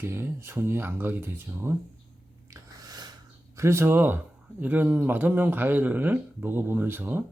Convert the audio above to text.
손이 안 가게 되죠. 그래서 이런 맛없는 과일을 먹어보면서.